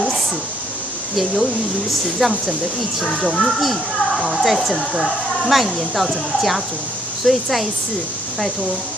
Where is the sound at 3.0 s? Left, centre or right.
Left.